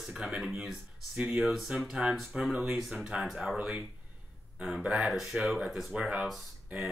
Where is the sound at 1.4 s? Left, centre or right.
Centre.